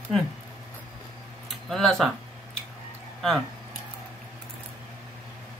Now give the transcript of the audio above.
Ano lasa? Ah.